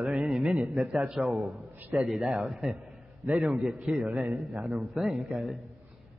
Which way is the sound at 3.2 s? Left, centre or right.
Right.